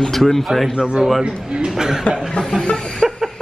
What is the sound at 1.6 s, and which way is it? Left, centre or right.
Speech, centre.